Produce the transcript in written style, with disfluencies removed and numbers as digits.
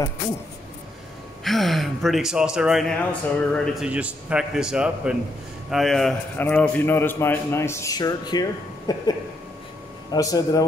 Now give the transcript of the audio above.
I'm pretty exhausted right now, so we're ready to just pack this up. And I don't know if you noticed my nice shirt here. I said that I